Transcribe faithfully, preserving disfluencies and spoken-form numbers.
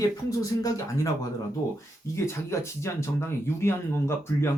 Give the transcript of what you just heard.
평소 생각이 아니라고 하더라도 이게 자기가 지지한 정당에 유리한 건가 불리한